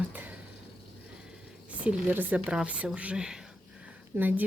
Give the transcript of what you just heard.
Сільвер забрався вже на.